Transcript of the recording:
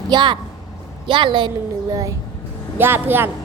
ยอด ยอดเลย1-1เลย ยอดเพื่อน